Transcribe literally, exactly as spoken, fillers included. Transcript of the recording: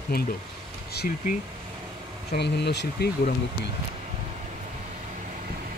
মণ্ডপ, শিল্পী স্বনামধন্য শিল্পী গৌরাঙ্গ শীল।